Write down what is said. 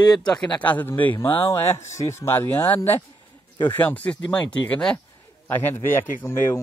Estou aqui na casa do meu irmão, Cícero Mariano, né? Que eu chamo Cícero de Mantica, né? A gente veio aqui comer.